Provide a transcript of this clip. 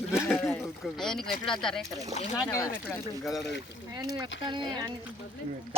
అయ్యో, నీకు పెట్టుడు వద్దా రేఖ? నువ్వు.